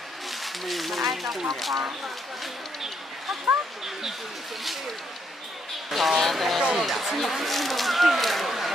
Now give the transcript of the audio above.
可爱的花花，花花。